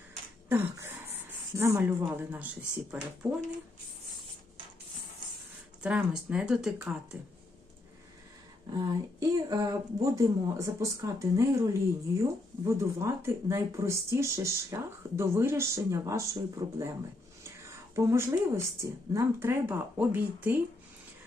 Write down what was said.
Так, намалювали наші всі перепони. Стараємось не дотикати. І будемо запускати нейролінію, будувати найпростіший шлях до вирішення вашої проблеми. По можливості нам треба обійти.